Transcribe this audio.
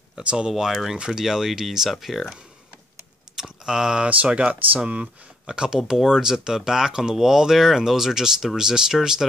That's all the wiring for the LEDs up here. So I got a couple boards at the back on the wall there, and those are just the resistors that